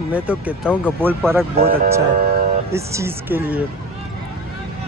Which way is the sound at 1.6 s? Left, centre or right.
Right.